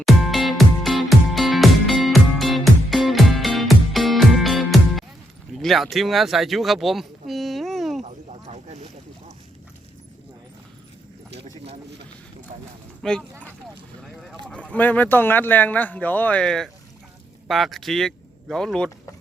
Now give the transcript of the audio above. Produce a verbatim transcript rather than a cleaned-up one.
อีกแล้วทีมงานสายชิวครับผมอืม ไม่ ไม่ไม่ต้องงัดแรงนะ เดี๋ยวไอ้ ปากฉีก เดี๋ยวหลุด